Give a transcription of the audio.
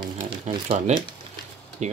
Hàng chuẩn đấy. Thì.